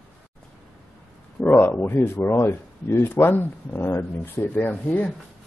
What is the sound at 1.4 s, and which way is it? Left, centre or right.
Speech, left.